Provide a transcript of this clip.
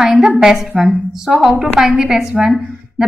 Find the best one. So how to find the best one? The